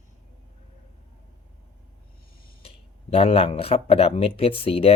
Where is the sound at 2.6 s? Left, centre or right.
Left.